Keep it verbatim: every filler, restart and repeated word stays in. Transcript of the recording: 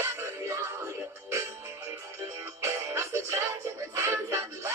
Ever know. Must the church in the town.